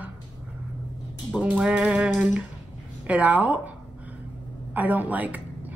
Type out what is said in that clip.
Blend it out. I don't like